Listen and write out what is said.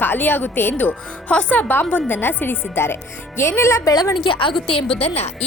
ಖಾಲಿಯಾಗುತ್ತೆ ಎಂದು ಹೊಸ ಬಾಂಬೊಂದನ್ನ ಸಿಡಿಸಿದ್ದಾರೆ. ಏನೆಲ್ಲ ಬೆಳವಣಿಗೆ ಆಗುತ್ತೆ ಎಂಬುದನ್ನ.